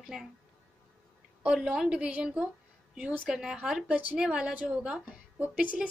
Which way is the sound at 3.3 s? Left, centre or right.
Centre.